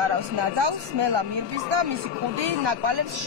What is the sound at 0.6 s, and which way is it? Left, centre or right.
Speech, right.